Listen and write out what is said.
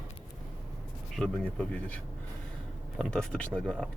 Żeby nie powiedzieć fantastycznego auta.